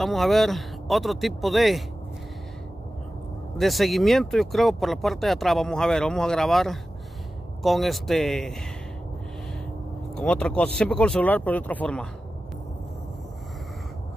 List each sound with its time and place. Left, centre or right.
0.0 s speech: centre
3.5 s speech: centre
10.1 s speech: centre